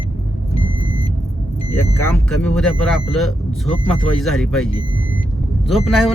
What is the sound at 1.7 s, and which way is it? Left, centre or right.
A man's voice, centre.